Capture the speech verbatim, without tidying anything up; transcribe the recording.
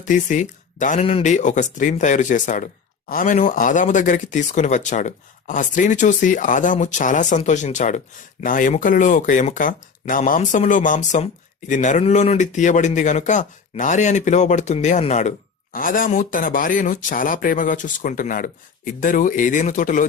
తీసి దాని నుండి ఒక స్త్రీని తయారు చేశాడు. ఆమెను ఆదాము దగ్గరికి తీసుకుని వచ్చాడు. ఆ స్త్రీని చూసి ఆదాము చాలా సంతోషించాడు. నా ఎముకలలో ఒక ఎముక, నా మాంసములో మాంసం, ఇది నరునిలో నుండి తీయబడింది గనుక నారి అని పిలువబడుతుంది అన్నాడు. ఆదాము తన భార్యను చాలా ప్రేమగా చూసుకుంటున్నాడు. ఇద్దరూ ఏదేను తోటలో.